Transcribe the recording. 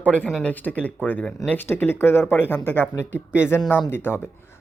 পর এখানে নেক্সটে ক্লিক করে দিবেন। নেক্সটে ক্লিক করে দেওয়ার পর এখান থেকে আপনি একটি পেজের নাম দিতে হবে।